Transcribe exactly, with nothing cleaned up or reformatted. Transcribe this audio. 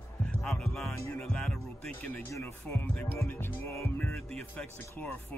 Out of line, unilateral thinking, a uniform they wanted you on, mirrored the effects of chloroform.